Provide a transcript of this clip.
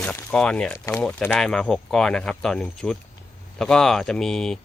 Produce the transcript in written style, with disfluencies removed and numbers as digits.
ครับก้อนเนี่ยทั้งหมดจะได้มา 6 ก้อนนะครับต่อ 1 ชุด แล้วก็จะมี